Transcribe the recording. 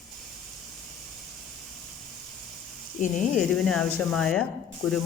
ഇനി എരിവിന് ആവശ്യമായ